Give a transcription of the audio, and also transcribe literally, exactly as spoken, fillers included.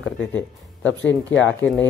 करते थे, तब से इनकी आंखें नहीं।